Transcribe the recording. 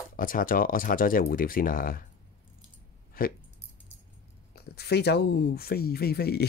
我拆咗隻蝴蝶先啦嚇，去飛走，飛飛飛。